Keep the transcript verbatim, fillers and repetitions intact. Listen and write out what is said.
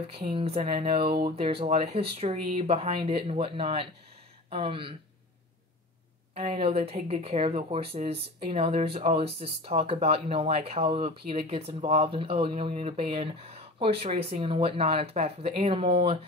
Kings, and I know there's a lot of history behind it and whatnot. Um, and I know they take good care of the horses. You know, there's always this talk about, you know, like how PETA gets involved and, oh, you know, we need to ban horse racing and whatnot. It's bad for the animal.